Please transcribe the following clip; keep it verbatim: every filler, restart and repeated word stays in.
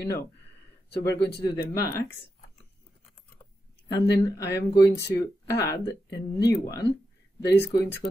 You know. So we're going to do the max, and then I am going to add a new one that is going to